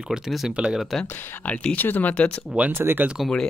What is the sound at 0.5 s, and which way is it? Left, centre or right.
Speech, right.